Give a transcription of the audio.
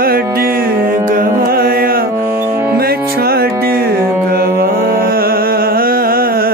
गवाया, मैं छड़ गवाया।